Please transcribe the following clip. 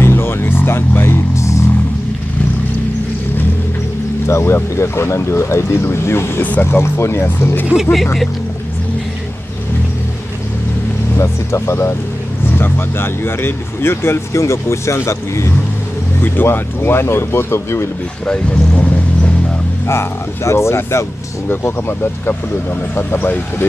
Loan, we stand by it. Sawa, apige kona ndio I deal with you circumfoniously. Na si tafadhali. Tafadhali, you are ready for hiyo 12K ungekuwa ushaanza kuituma tuma. One or both of you will be crying any moment from now. If you are Ah, that's a wise, doubt. Ungekuwa kama that couple wenye wamepanda bike. They